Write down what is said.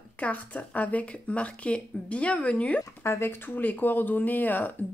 Carte avec marqué bienvenue, avec tous les coordonnées.